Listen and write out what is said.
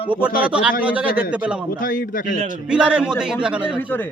ওপরতলা তো 8-9 জায়গায় দেখতে পেলাম আমরা। কোথায় ইট দেখা যাচ্ছে? পিলারের মধ্যে ইট দেখানো যাচ্ছে।